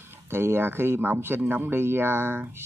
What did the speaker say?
Thì khi mà ông Sinh ông đi.